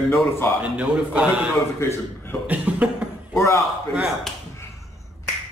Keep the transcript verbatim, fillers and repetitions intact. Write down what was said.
And notify. And notify. Or hit the notification bell. We're out. Peace. We're out.